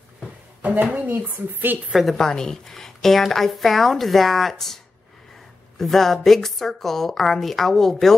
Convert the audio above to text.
And then we need some feet for the bunny. And I found that the big circle on the owl